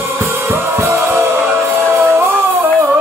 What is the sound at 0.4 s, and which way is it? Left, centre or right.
Music, right.